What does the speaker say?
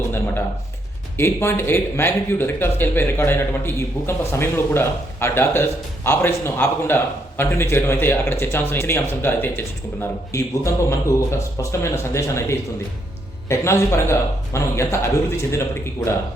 ఉందన్నమాట. 8.8 magnitude Richter స్కేల్పై record అయినటువంటి ఈ భూకంప సమయంలో కూడా ఆ డాక్టర్స్ ఆపరేషన్ ఆపకుండా కంటిన్యూ చేయడం అయితే అక్కడ చర్చాంశంగా అయితే చర్చించుకుంటున్నారు. ఈ భూకంపం మనకు ఒక స్పష్టమైన సందేశాన్ని అయితే ఇస్తుంది. టెక్నాలజీ పరంగా మనం ఎంత అభివృద్ధి చెందినప్పటికీ కూడా